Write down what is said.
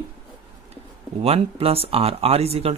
1 plus r, r is equal.